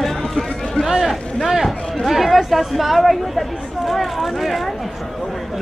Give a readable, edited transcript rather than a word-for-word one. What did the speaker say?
Naya, Naya. Could you give us that smile right here? That big smile on the end?